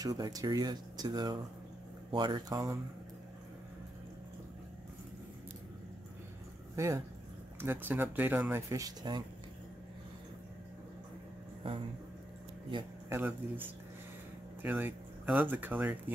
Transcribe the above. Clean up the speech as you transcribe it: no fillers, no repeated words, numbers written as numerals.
Bacteria to the water column. So yeah, that's an update on my fish tank. Yeah, I love these. They're like, I love the color, the